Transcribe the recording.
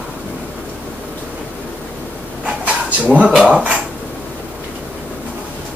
자, 정화가.